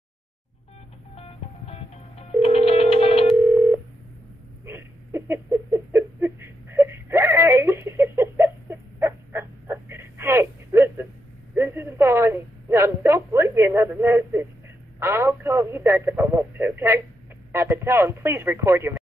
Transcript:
Hey! Hey, listen, this is Bonnie. Now, don't leave me another message. I'll call you back if I want to, okay? At the tone, please record your